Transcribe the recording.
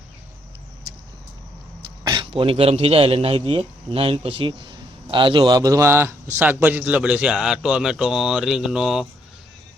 પોણી ગરમ થઈ જાય એટલે નાહી દઈએ. નાહીને પછી આ જો આ બધું આ શાકભાજી જ લબડે છે. આ ટોમેટો, રીંગનો.